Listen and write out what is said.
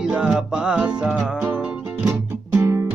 Vida pasa.